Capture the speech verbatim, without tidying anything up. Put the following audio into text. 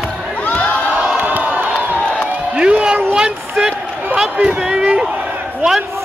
You are one sick puppy, baby! One.